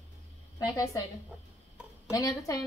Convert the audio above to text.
Like I said, many of the times.